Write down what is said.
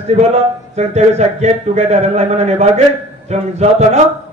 Festival chwng teisa get together wnglaimanani bagwi chwng jotono.